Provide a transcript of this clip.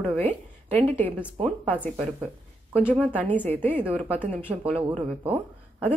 கூடவே 2 table spoon பாசிப்பருப்பு, கொஞ்சமாக தண்ணி சேர்த்து இது ஒரு 10 நிமிஷம் போல் ஊற வைப்போம்.